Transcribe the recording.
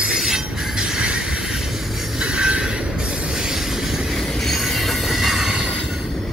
(no speech)